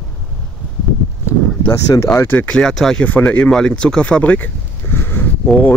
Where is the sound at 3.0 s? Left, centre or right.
Left.